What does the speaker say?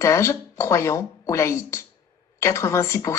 Âge, croyant ou laïque. 86%